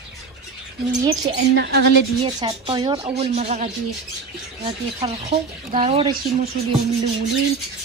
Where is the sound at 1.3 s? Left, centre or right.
Right.